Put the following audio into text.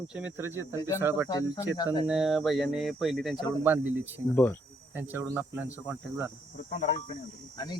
आमचे मित्र चेतन पिसाळ पाटील, चेतन भैयाने पहिली त्यांच्याकडून बांधलेली शिंग. त्यांच्याकडून आपल्यांचा कॉन्टॅक्ट झाला. आणि.